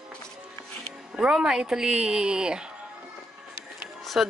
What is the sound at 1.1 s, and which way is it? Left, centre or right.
Speech, centre.